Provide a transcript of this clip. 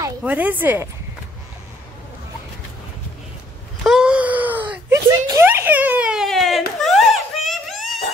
What is it? Oh, it's a kitten! Hi, baby!